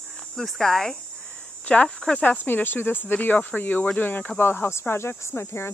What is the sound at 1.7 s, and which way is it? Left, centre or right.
Speech, left.